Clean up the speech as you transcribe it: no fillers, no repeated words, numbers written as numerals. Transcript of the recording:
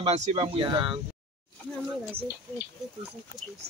Nsiba mwenda. Namwebaza okutuusa.